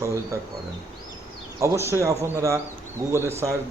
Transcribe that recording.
সহযোগিতা করেন। অবশ্যই আপনারা গুগলে সার্চ।